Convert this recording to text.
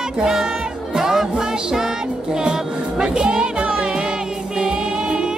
กันอยากให้ฉันเก็บมาคิดเอาเองอย่างนี้